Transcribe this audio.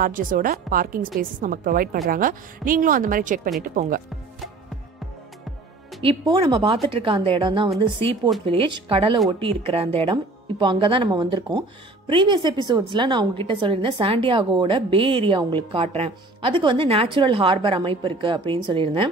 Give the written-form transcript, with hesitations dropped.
சார்ஜஸோட parking spaces நமக்கு provide பண்ணுறாங்க. நீங்களும் அந்த மாதிரி செக் பண்ணிட்டு போங்க. இப்போது நம்ம பார்த்துட்டு இருக்க அந்த இடம் தான் வந்து சீபோர்ட் வில்லேஜ், கடலை ஒட்டி இருக்கிற அந்த இடம். இப்போ அங்கே தான் நம்ம வந்திருக்கோம். ப்ரீவியஸ் எபிசோட்ஸில் நான் உங்ககிட்ட சொல்லியிருந்தேன் சாண்டியாகோட பே ஏரியா உங்களுக்கு காட்டுறேன், அதுக்கு வந்து நேச்சுரல் ஹார்பர் அமைப்பு இருக்குது அப்படின்னு சொல்லியிருந்தேன்.